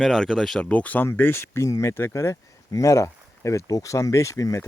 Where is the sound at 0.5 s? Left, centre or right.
Centre.